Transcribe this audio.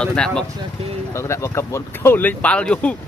ទៅអ្នកមកទៅអ្នកមកកឹបមុនទៅលេងបាល់យូរ។